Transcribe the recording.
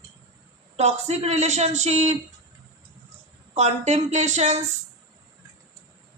Toxic relationship, contemplations.